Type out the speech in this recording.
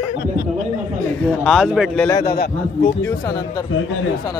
आज भेटलेला आहे दादा खूप दिवसानंतर, खूप दिवसानंतर.